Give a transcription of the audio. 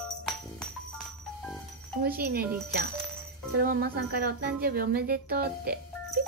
美味しいね、りーちゃん。そのままさんからお誕生日おめでとうって。